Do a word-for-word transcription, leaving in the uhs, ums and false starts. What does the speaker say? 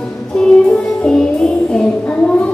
To my fairy friend.